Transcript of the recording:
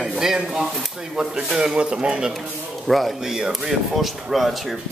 Then you can see what they're doing with them on the reinforcement rods here.